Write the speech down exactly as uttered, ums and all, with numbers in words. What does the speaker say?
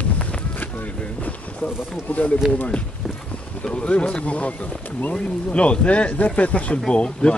לא, זה, זה פתח של בור.